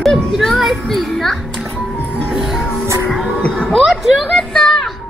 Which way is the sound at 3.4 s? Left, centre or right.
Left.